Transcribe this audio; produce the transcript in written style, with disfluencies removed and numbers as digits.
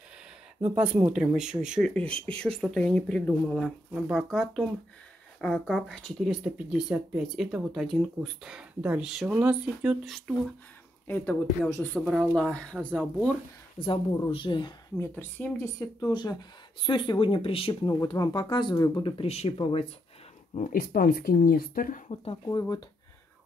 Ну, посмотрим еще. Еще что-то я не придумала. Бакатум КАП 455. Это вот один куст. Дальше у нас идет что? Это вот я уже собрала забор. Забор уже 1,70 м тоже. Все сегодня прищипну. Вот вам показываю. Буду прищипывать испанский Нестор. Вот такой вот.